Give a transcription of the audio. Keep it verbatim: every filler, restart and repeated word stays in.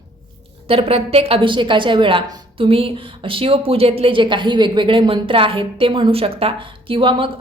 तर प्रत्येक अभिषेकाच्या वेळा तुम्ही शिवपूजेतले जे काही वेगवेगळे मंत्र आहेत ते म्हणू शकता किंवा मग.